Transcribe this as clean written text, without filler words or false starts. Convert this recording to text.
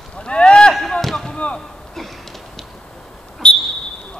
Hadi. Kim alacak bunu?